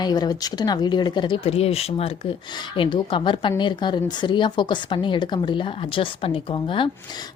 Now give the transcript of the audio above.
இவரை வச்சுக்கிட்டு நான் வீடியோ எடுக்கிறதே பெரிய விஷயமா இருக்குது. ஏதோ கவர் பண்ணியிருக்கேன், சரியாக ஃபோக்கஸ் பண்ணி எடுக்க முடியல, அட்ஜஸ்ட் பண்ணிக்கோங்க.